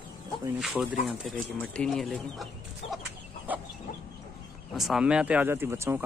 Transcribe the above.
तो इन्हें खोद रही यहाँ पे कहीं की मट्टी नहीं है, लेकिन सामने आते आ जाती बच्चों का।